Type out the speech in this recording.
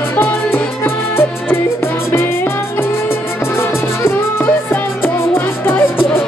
Molina, llévame a Lima, cruzando Huancayo.